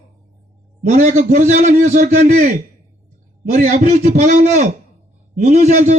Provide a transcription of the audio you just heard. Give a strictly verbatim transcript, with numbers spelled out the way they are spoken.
మన యొక్క గురజాల నియోజకవర్గాన్ని మరి అభివృద్ధి పదంలో ముందు.